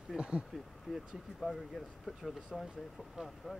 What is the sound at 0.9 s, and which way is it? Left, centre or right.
Speech, centre.